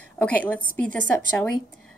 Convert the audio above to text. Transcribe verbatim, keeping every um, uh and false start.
Okay, let's speed this up, shall we?